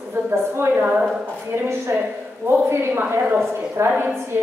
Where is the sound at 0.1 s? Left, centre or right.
Right.